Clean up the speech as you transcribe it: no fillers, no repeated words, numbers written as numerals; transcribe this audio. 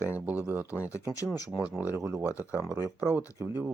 Були виготовлені таким чином, щоб можна було регулювати камеру як вправо, так і вліво.